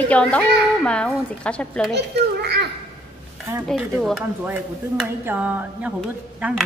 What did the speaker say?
Cho đó mà ông thì khá sắp lời đi. Đây tua. Con chuột của tôi mới cho nhau hồ đang.